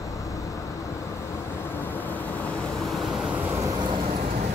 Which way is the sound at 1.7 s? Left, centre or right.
Centre.